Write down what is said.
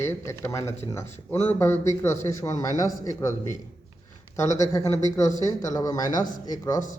একটা মাইনাস চিহ্ন আসে। অনুরূপভাবে বি ক্রস এ সমান মাইনাস এ ক্রস বি। তাহলে দেখো, এখানে বি ক্রস এ, তাহলে হবে মাইনাস এ ক্রস।